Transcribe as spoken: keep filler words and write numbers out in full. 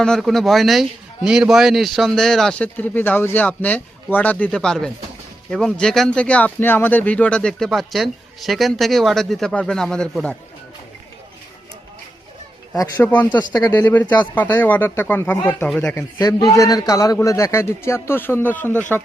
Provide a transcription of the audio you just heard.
কোনো ভয় নেই। নির্ভয়ে নিঃসন্দেহে রাশেদ থ্রি পিস হাউজে আপনি অর্ডার দিতে পারবেন এবং যেখান থেকে আপনি আমাদের ভিডিওটা দেখতে পাচ্ছেন, সেখান থেকেই অর্ডার দিতে পারবেন আমাদের প্রোডাক্ট। একশো পঞ্চাশ টাকা ডেলিভারি চার্জ পাঠিয়ে অর্ডারটা কনফার্ম করতে হবে। দেখেন, সেম ডিজাইনের কালারগুলো দেখাই দিচ্ছি, এত সুন্দর সুন্দর সব।